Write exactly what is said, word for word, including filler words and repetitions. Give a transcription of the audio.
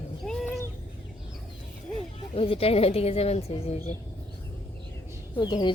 ওই যে টাইনা ওইদিকে যাবেন, ওই যে ওই যে ওই দেখেন।